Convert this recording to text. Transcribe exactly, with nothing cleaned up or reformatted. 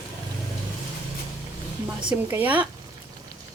Masim kaya?